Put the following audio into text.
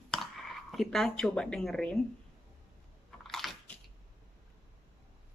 Kita coba dengerin.